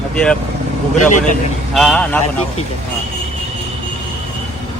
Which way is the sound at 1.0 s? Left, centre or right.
Left.